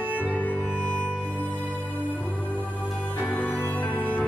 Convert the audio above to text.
(no speech)